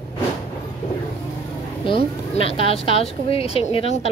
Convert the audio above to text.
Nak kaos-kaos kuwi sing ireng.